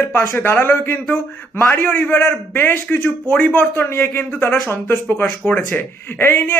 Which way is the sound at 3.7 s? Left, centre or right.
Left.